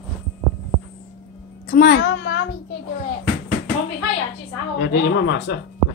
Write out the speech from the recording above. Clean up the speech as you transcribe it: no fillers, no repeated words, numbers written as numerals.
Come on. I want Mommy to do it. Yeah, did your mama, sir?